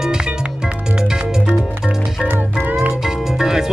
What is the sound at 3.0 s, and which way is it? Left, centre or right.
Music, centre.